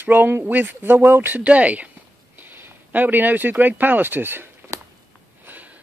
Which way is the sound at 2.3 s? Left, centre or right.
Right.